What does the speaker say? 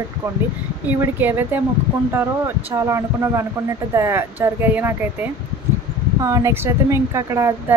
పెట్టుకోండి. ఈవిడికి ఏవైతే మొక్కుకుంటారో చాలా అనుకున్నవి అనుకున్నట్టు జరిగాయి నాకైతే. నెక్స్ట్ అయితే మేము ఇంకా అక్కడ.